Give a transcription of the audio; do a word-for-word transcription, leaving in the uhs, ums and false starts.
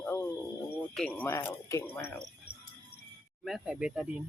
โอ้เก่งมาก เก่งมาก แม่ใส่เบตาดีน